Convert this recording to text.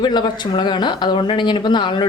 ഉള്ള പച്ചമുളകാണ്, അതുകൊണ്ടാണ് ഞാനിപ്പോൾ നാലെണ്ണം.